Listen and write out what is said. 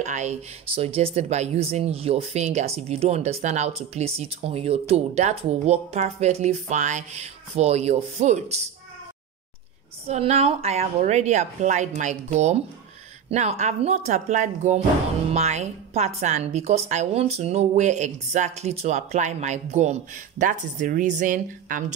I suggested by using your fingers if you don't understand how to place it on your toe. That will work perfectly fine for your foot. So now I have already applied my gum. Now, I've not applied gum on my pattern because I want to know where exactly to apply my gum. That is the reason I'm